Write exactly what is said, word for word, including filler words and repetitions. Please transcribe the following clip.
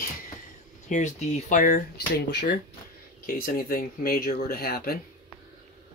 Here's the fire extinguisher, in case anything major were to happen.